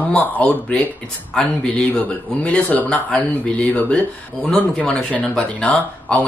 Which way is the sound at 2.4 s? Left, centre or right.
Left.